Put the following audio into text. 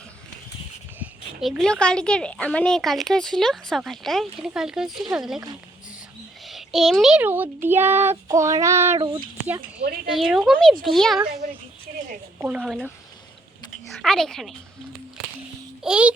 এগুলো কালকের, মানে কালকে ছিল সকালটায়, এখানে কালকে ছিল সকালে, কালকে এমনি রোদ দিয়া, কড়া রোদ দিয়া, এরকমই দিয়া কোনো হবে না। আর এখানে এই।